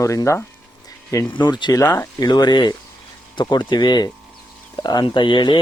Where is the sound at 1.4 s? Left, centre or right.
Left.